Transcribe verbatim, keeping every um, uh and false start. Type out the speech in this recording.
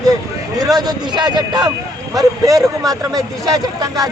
ఈరోజు దిశ చట్టం మరి పేరుకు మాత్రమే దిశ చట్టంగా.